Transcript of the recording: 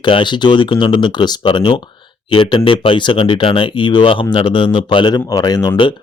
കാശ് ചോദിക്കുന്നുണ്ടെന്ന് ക്രിസ് പറഞ്ഞു. ഏട്ടന്റെ പൈസ കണ്ടിട്ടാണ് ഈ വിവാഹം നടന്നതെന്ന് പലരും പറയുന്നുണ്ട്.